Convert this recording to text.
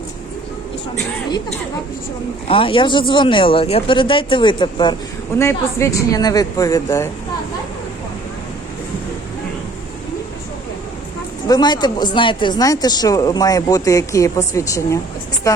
І що, мені дзвоніть на 102, кажіть, що вам не А, я вже дзвонила. Я передайте ви тепер. У неї посвідчення не відповідає. Ви маєте, знаєте, що має бути, які посвідчення?